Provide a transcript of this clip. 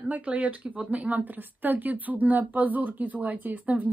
Naklejeczki wodne i mam teraz takie cudne pazurki, słuchajcie, jestem w